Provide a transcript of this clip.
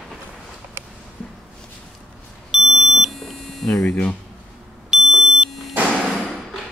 There we go.